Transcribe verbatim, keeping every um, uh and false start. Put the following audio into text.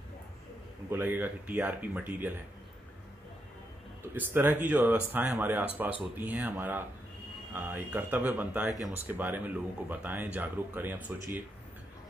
उनको लगेगा कि T R P material है। तो इस तरह की जो व्यवस्थाएं हमारे आसपास होती हैं, हमारा ये कर्तव्य बनता है कि हम उसके बारे में लोगों को बताएं, जागरूक करें। अब सोचिए।